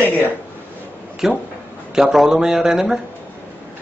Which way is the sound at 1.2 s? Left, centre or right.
Centre.